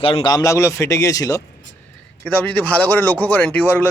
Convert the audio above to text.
কারণ গামলাগুলো ফেটে গিয়েছিল। কিন্তু আপনি যদি ভালো করে লক্ষ্য করেন টিউবারগুলো।